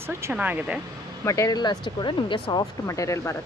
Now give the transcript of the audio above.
ಚೆನ್ನಾಗಿದೆ. ಮಟೀರಿಯಲ್ ಅಷ್ಟೇ ಕೂಡ ನಿಮಗೆ ಸಾಫ್ಟ್ ಮಟೀರಿಯಲ್ ಬರುತ್ತೆ.